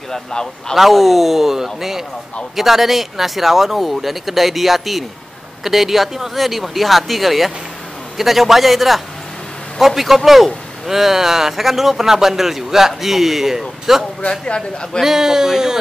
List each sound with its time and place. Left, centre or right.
0.1 s a man's voice: left
0.7 s a man's voice: centre
14.4 s a man's voice: left
15.0 s a man's voice: centre